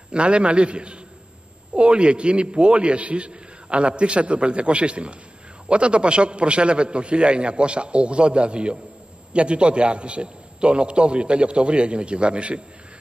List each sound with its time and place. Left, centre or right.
0.1 s a man's voice: right